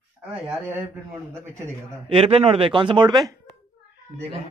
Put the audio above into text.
अरे यार airplane mode में पिक्चर देख रहा था। एयरप्लेन मोड पे? कौन से मोड पे? देखो।